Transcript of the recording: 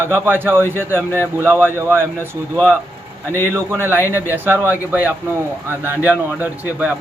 આગા પાછા હોય છે, તો એમને બોલાવવા જવા, એમને શોધવા અને એ લોકોને લાવીને બેસાડવા કે ભાઈ, આપનો આ દાંડિયાનો ઓર્ડર છે ભાઈ.